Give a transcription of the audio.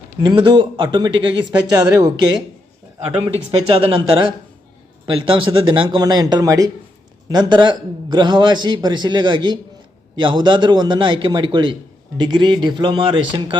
ನಿಮ್ಮದು ಆಟೋಮೆಟಿಕ್ಕಾಗಿ ಫೆಚ್ ಆದರೆ okay. Automatic fetch ಆದ ನಂತರ ಫಲಿತಾಂಶದ ದಿನಾಂಕವನ್ನು ಎಂಟರ್ ಮಾಡಿ. ನಂತರ ಗೃಹವಾಸಿ ಪರಿಶೀಲನೆಗಾಗಿ ಯಾವುದಾದರೂ ಒಂದನ್ನು ಆಯ್ಕೆ ಮಾಡಿಕೊಳ್ಳಿ. Degree, diploma, ration card.